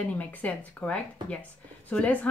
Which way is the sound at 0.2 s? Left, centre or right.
Centre.